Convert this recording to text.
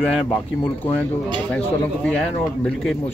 हैं, बाकी मुल्कों हैं, तो डिफेंस वालों को भी हैं और मिलके।